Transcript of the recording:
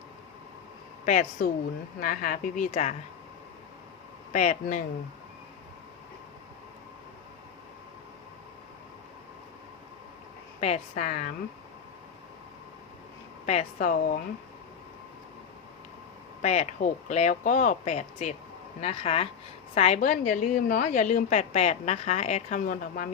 80 นะคะ พี่ๆจ๋า81 83 82 86 แล้วก็ 87 นะคะ สายเบิ้ลอย่าลืมเนาะอย่าลืม 88 นะคะ แอดคำนวณออกมา